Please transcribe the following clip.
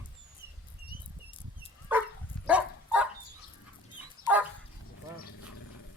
Pa.